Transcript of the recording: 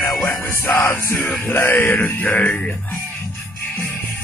When we start to play the game.